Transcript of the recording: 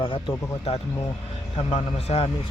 Svākkhāto bhagavatā dhammo, dhammaṃ namassāmi.